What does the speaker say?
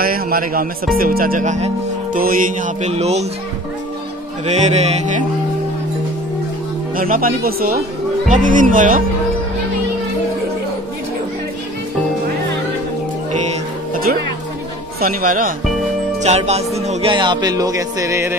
है हमारे गांव में सबसे ऊंचा जगह है। तो ये यहाँ पे लोग रह रहे हैं। घरमा पानी पसो कति दिन भयो? ए हजुर, शनिबार 4-5 दिन हो गया यहाँ पे लोग ऐसे रह रहे।